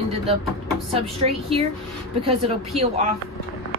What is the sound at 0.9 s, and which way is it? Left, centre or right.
Speech, centre.